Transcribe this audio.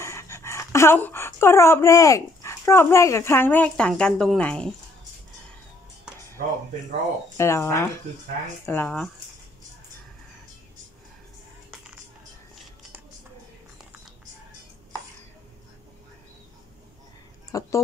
เอาก็รอบแรกกับครั้งแรกต่างกันตรงไหน รอบมันเป็นรอบ เหรอ ครั้งก็คือครั้ง เหรอ ข้าวต้ม